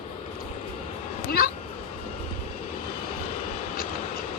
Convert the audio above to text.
뭐냐?